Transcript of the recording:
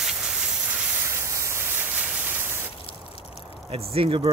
At Zingiber